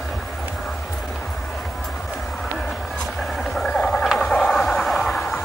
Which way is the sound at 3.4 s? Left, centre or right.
Centre.